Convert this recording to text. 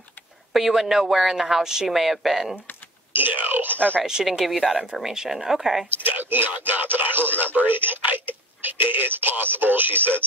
But you wouldn't know where in the house she may have been? No. Okay, she didn't give you that information. Okay. Not that I remember. It's possible she said